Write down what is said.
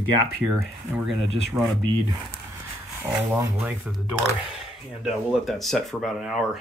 Gap here, and we're going to just run a bead all along the length of the door, and we'll let that set for about an hour.